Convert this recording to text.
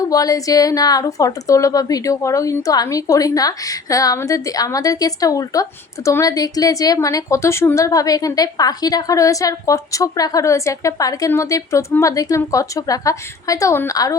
বলে যে না আরও ফটো তোলো বা ভিডিও করো, কিন্তু আমি করি না। হ্যাঁ, আমাদের আমাদের কেসটা উল্টো। তো তোমরা দেখলে যে মানে কত সুন্দরভাবে এখানটায় পাখি রাখা রয়েছে আর কচ্ছপ রাখা রয়েছে। একটা পার্কের মধ্যে প্রথমবার দেখলাম কচ্ছপ রাখা, হয়তো আরও।